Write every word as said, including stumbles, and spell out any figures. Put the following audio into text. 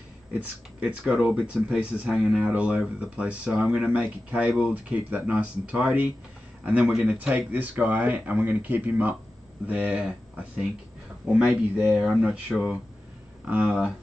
It's, it's got all bits and pieces hanging out all over the place. So I'm gonna make a cable to keep that nice and tidy. And then we're gonna take this guy and we're gonna keep him up there, I think. Or maybe there, I'm not sure. Uh,